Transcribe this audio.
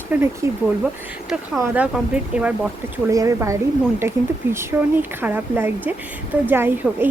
মানে কি বলবো। তো খাওয়া দাওয়া কমপ্লিট, এবার বরটা চলে যাবে বাড়ি। মনটা কিন্তু ভীষণই খারাপ লাগছে। তো যাই হোক, এই।